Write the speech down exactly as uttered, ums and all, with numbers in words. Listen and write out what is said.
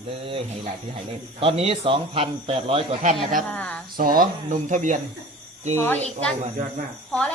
เลยให้หลายที่ให้เลย ตอนนี้ สองพันแปดร้อย กว่าท่านนะครับ ค่ะ สอหนุ่มทะเบียน J ขออีกจัก O ยอดมาก ขอ